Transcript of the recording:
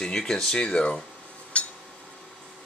You can see though.